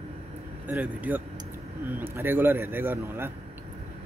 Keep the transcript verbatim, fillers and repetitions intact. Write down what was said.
मेरो video regular हेर्दै गर्नुहोला।